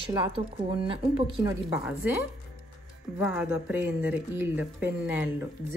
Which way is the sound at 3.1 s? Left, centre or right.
Centre.